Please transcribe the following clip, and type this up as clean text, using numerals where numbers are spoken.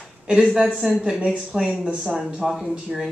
It is that scent that makes plain the sun talking to your